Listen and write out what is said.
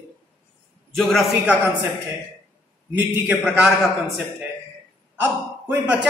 Geography का concept है, मिट्टी के प्रकार का कंसेप्ट है। अब कोई बच्चा।